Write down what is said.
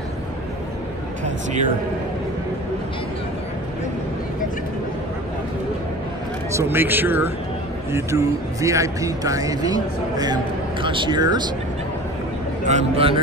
Concierge. So make sure you do VIP diving and concierge on Bonaire.